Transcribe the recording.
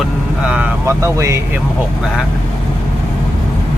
นมอเตอร์เวย์ M6 นะฮะ